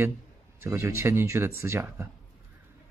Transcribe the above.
这个就嵌进去的指甲的。